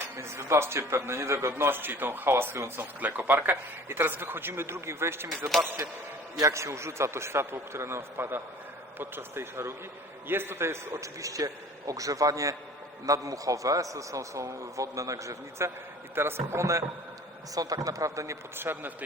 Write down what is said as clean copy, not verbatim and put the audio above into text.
Więc wybaczcie pewne niedogodności i tą hałasującą w tle koparkę. I teraz wychodzimy drugim wejściem i zobaczcie, jak się rzuca to światło, które nam wpada podczas tej szarugi. Jest tutaj oczywiście ogrzewanie nadmuchowe, są wodne nagrzewnice i teraz one są tak naprawdę niepotrzebne w tej